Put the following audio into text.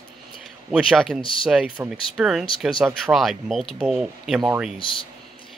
Which I can say from experience because I've tried multiple MREs.